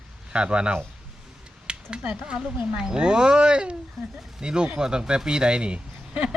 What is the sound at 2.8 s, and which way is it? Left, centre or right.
Speech, right.